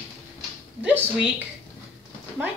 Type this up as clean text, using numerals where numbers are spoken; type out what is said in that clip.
This week, my